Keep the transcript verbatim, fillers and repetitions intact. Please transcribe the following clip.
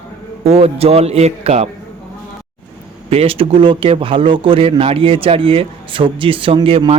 ও জল এক কাপ। পেস্টগুলোকে ভালো করে নাড়িয়ে চাড়িয়ে সবজির সঙ্গে।